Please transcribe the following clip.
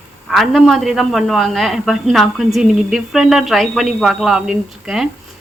அந்த மாதிரி தான் பண்ணுவாங்க. பட் நான் கொஞ்சம் இன்றைக்கி டிஃப்ரெண்ட்டாக ட்ரை பண்ணி பார்க்கலாம் அப்படின்ட்டு இருக்கேன்.